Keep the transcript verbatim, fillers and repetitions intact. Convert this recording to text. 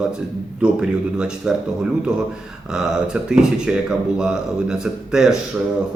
До періоду двадцять четвертого лютого, ця тисяча, яка була видна, це теж.